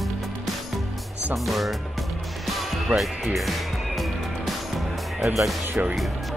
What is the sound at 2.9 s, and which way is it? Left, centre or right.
Speech, right.